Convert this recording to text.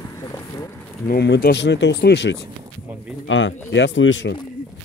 Ну, мы должны это услышать. А, я слышу.